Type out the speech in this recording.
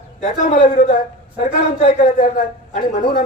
त्याचा आम्हाला विरोध आहे. सरकार आमच्या ऐकायला तयार नाही आणि म्हणून.